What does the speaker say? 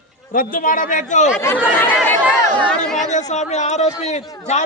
ರದ್ದು ಮಾಡಬೇಕು. ಮಹಾದೇವಸ್ವಾಮಿ ಆರೋಪಿ.